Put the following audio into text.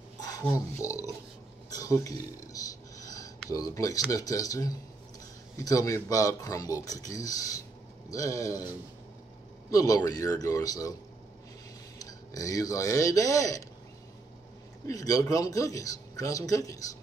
Crumbl Cookies. So the Blake Sniff Tester, he told me about Crumbl Cookies a little over a year ago or so. And he was like, hey, Dad, you should go to Crumbl Cookies. Try some cookies.